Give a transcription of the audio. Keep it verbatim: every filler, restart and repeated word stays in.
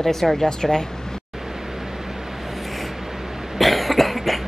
That I started yesterday.